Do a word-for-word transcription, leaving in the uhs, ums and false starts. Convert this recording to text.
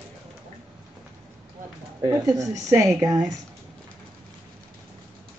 What does this say, guys?